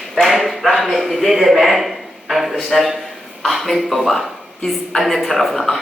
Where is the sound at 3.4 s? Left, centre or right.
Centre.